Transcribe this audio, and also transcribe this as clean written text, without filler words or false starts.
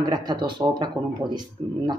Grattato sopra con un po' di una.